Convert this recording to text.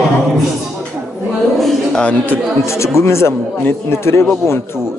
Omwana w'omwishiki. Nitukigumizamu nitureeba obuntu.